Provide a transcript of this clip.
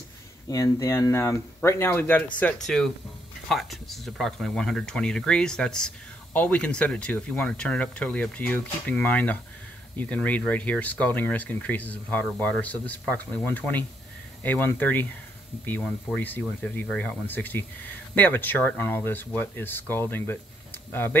And then right now we've got it set to hot. This is approximately 120 degrees. That's all we can set it to. If you want to turn it up, totally up to you. Keep in mind, you can read right here, scalding risk increases with hotter water. So this is approximately 120, A130, B140, C150, very hot 160. They have a chart on all this, what is scalding, but